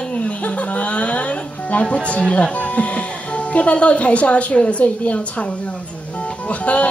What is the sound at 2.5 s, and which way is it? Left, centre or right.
Speech, left.